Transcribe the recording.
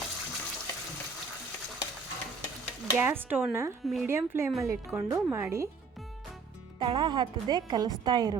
Gas ಸ್ಟೋವ್ನ medium ಫ್ಲೇಮಲ್ಲಿ ಇಟ್ಕೊಂಡು ಮಾಡಿ. ತಳ ಹತ್ತದೆ ಕಲಿಸ್ತಾ ಇರಬೇಕು.